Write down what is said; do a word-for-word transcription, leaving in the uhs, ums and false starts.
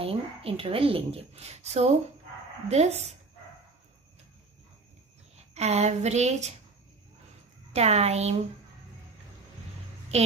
Interval लेंगे। So this average time.